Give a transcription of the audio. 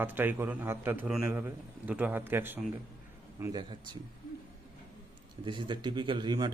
হাতটাই করুন, হাতটা ধরুন এভাবে, দুটো হাতকে একসঙ্গে, আমি দেখাচ্ছি। This is the typical.